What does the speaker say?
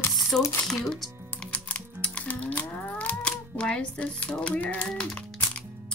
So cute. Why is this so weird?